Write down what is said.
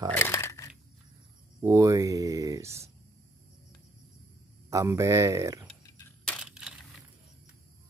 Hai. Wis. Amber.